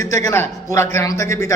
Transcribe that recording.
থেকে না, পুরা গ্রাম থেকে বিতাড়িত।